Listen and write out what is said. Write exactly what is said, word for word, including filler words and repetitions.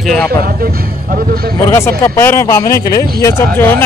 यहाँ पर मुर्गा सबका पैर में बांधने के लिए ये सब जो है ना।